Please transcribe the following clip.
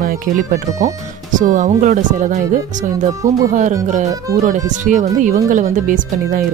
கேள்விப்பட்டிருக்கோம். ஸோ அவங்களோட சிலை தான் இது. ஸோ இந்த பூம்புகாருங்கிற ஊரோட ஹிஸ்ட்ரியை வந்து இவங்களை வந்து பேஸ் பண்ணி தான்.